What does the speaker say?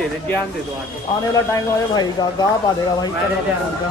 ज्ञान दे दो। आने वाला टाइम तुम्हारे भाई का गा पा देगा भाई।